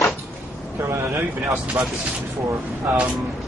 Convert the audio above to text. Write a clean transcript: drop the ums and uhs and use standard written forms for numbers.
Caroline, I know you've been asked about this before.